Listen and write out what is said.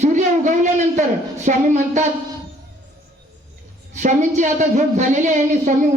सूर्य उगवल्यानंतर स्वामी म्हणतात, स्वामींची आता झोप झालेली आहे आणि स्वामी.